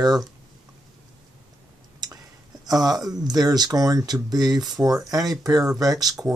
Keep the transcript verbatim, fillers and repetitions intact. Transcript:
Uh, there's going to be, for any pair of x coordinates,